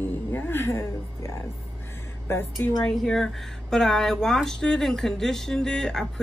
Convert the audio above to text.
Yes, yes. Bestie right here. But I washed it and conditioned it. I put